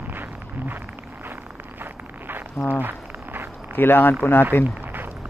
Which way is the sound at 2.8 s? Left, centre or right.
Right.